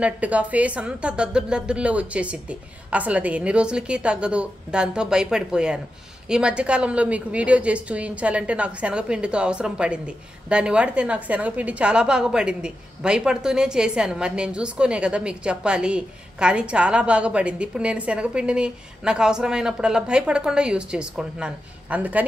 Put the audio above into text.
నట్టుగా face అంతా దద్దురు దద్దుర్లో వచ్చేసిద్ది. అసలు అది ఎన్ని రోజులకి తగ్గదు. దాంతో భయపడిపోయాను. ఈ మధ్యకాలంలో మీకు వీడియో చేసి చూపించాలంటే నాకు శనగపిండితో అవసరం పడింది. దాన్ని వాడితే నాకు శనగపిండి చాలా బాగా పడింది. భయపడుతూనే చేశాను, మరి నేను చూసుకోనే కదా మీకు చెప్పాలి, కానీ చాలా బాగా పడింది. ఇప్పుడు నేను శనగపిండిని నాకు అవసరమైనప్పుడల్లా భయపడకుండా యూజ్ చేసుకుంటున్నాను. అందుకని.